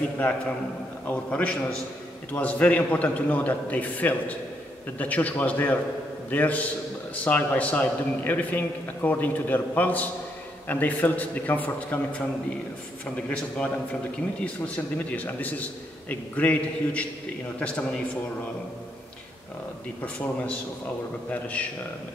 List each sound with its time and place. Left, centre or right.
1.0 s a man's voice: centre
15.1 s a man's voice: left
20.0 s a man's voice: centre